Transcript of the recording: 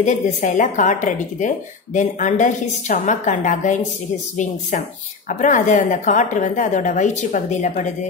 எதிர் திசையில் காற்று அடிக்குது. Then under his stomach and against his wings. அப்புறம் அது அந்த காற்று வந்து அதோட வயிற்று பகுதியில் படுது.